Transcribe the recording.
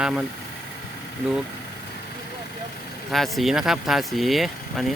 มา ดู ทาสีนะครับ ทาสีวันนี้